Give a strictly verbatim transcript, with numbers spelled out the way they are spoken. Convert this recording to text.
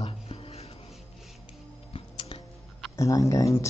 And I'm going